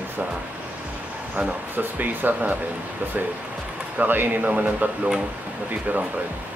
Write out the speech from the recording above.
Sa spacer natin kasi kakainin naman ng tatlong natitirang thread.